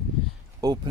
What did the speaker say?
Open.